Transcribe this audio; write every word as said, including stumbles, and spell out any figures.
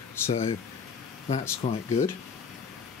So that's quite good.